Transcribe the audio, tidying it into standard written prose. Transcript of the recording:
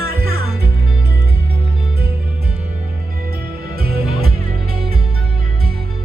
ค่ะ